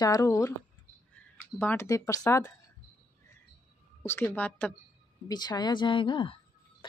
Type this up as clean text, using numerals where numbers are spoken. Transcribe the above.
चारों ओर बांट दे प्रसाद, उसके बाद तब बिछाया जाएगा।